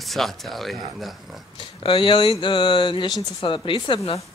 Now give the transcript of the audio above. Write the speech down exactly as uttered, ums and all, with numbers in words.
Sat, ali da, da. Je li e, liječnica sada prisebna?